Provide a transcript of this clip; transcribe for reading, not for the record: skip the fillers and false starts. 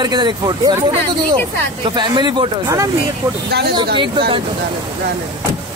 के साथ एक फोटो। एक फोटो तो दे दो। तो family photo. Madam, एक फोटो। जाने दो, जाने दो, जाने दो, जाने दो।